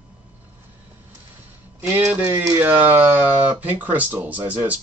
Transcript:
And a Pink Crystals, Isaiah.